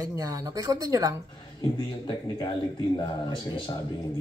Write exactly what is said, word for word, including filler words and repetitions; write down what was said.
Ganyan. Okay, continue lang. Hindi yung technicality na sinasabing hindi.